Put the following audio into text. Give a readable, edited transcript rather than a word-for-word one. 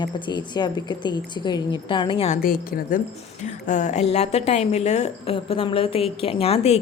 അപ്പോൾ ചേച്ചി അബിക്ക് തേച്ച് കഴിഞ്ഞിട്ടാണ് ഞാൻ തേക്കുന്നത്. അല്ലാത്ത ടൈമിൽ ഇപ്പോൾ നമ്മൾ തേക്കുക, ഞാൻ.